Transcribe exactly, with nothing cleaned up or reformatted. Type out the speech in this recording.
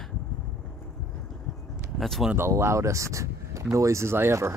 That's one of the loudest noises I ever heard.